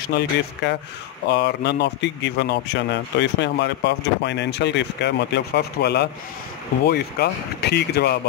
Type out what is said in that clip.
Risk है और none of the given option है। तो इसमें हमारे पास जो फाइनेंशियल रिस्क है, मतलब फर्स्ट वाला, वो इसका ठीक जवाब।